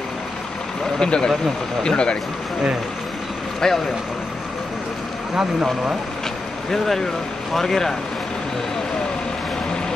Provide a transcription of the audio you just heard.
तिनवटा गाडी छ। ए भाइ आउँदै। कहाँदेखि आउनुभयो? बेलबारीबाट फर्केर।